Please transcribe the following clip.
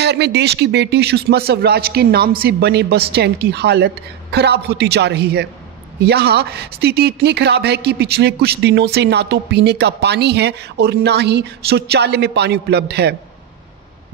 शहर में देश की बेटी सुषमा स्वराज के नाम से बने बस स्टैंड की हालत खराब होती जा रही है। यहाँ स्थिति इतनी खराब है कि पिछले कुछ दिनों से ना तो पीने का पानी है और ना ही शौचालय में पानी उपलब्ध है।